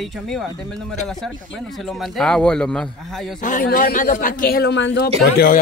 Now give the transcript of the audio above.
Dicho a mí, va, deme el número de la cerca. Bueno, se lo mandé. Ah, bueno, más. Ajá, yo se lo mandé. Ay, no, Armando, ¿para qué se lo mandó? Porque